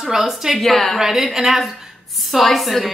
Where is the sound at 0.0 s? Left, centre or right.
Centre.